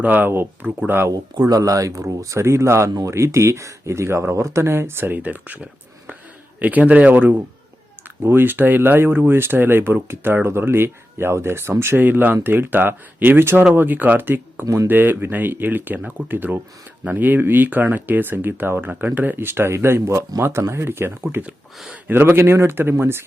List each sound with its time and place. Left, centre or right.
0.0 s a man's voice: right
0.3 s speech: right
1.0 s a man's voice: right
16.0 s a man's voice: right
16.3 s speech: right